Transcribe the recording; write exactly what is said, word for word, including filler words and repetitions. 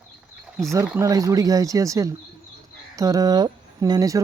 जर कुणाला ही जोडी घ्यायची असेल तर अ, ज्ञानेश्वर.